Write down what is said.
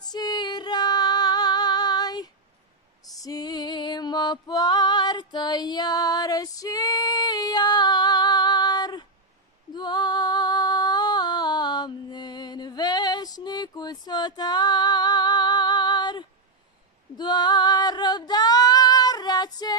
Și rai și mă poartă iar și iar, Doamne, în veșnicul sotar, doar răbdarea ce.